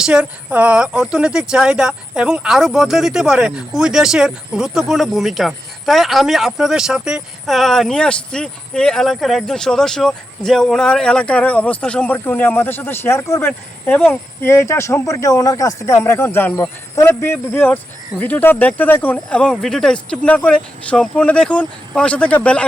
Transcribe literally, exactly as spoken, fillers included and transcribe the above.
দেশের আহ, অর্থনৈতিক চাহিদা এবং আরও বদলে দিতে পারে ওই দেশের গুরুত্বপূর্ণ ভূমিকা। তাই আমি আপনাদের সাথে আহ, নিয়ে আসছি এই এলাকার একজন সদস্য, যে ওনার এলাকার অবস্থা সম্পর্কে উনি আমাদের সাথে শেয়ার করবেন এবং এটা সম্পর্কে ওনার কাছ থেকে আমরা এখন জানবো। তাহলে ভিউয়ার্স, ভিডিওটা দেখতে থাকুন এবং ভিডিওটা স্কিপ না করে সম্পূর্ণ দেখুন। পাশে থেকে বেল।